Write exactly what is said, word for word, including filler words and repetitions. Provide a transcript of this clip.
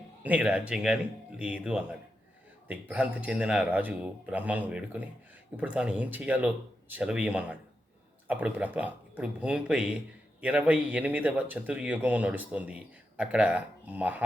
నీ రాజ్యం కానీ లేదు అన్నాడు. దిగ్భ్రాంతి చెందిన రాజు బ్రహ్మను వేడుకొని ఇప్పుడు తాను ఏం చేయాలో సెలవీయమన్నాడు. అప్పుడు బ్రహ్మ, ఇప్పుడు భూమిపై ఇరవై ఎనిమిదవ చతుర్యుగము నడుస్తుంది. అక్కడ మహా.